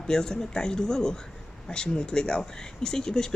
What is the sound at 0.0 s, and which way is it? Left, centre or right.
Speech, centre.